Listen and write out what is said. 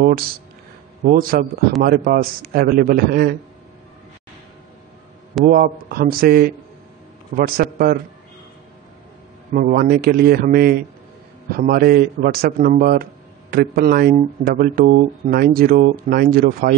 वो सब हमारे पास अवेलेबल हैं। वो आप हमसे व्हाट्सएप पर मंगवाने के लिए हमें हमारे व्हाट्सएप नंबर 9992290905।